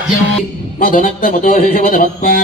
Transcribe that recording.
మధునక్తముతో శిశువదమత్వా.